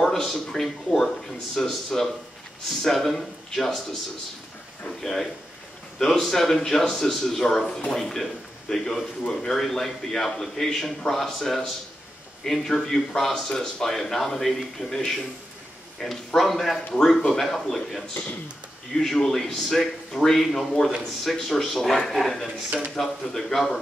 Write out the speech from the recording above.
Florida Supreme Court consists of 7 justices, okay? Those 7 justices are appointed. They go through a very lengthy application process, interview process by a nominating commission, and from that group of applicants, usually 3, no more than 6 are selected and then sent up to the governor.